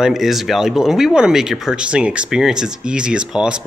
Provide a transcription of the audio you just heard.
Time is valuable, and we want to make your purchasing experience as easy as possible.